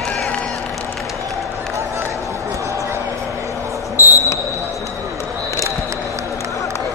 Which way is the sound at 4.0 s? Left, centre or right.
Left.